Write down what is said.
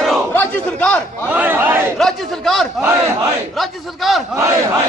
राज्य सरकार, राज्य सरकार, राज्य सरकार।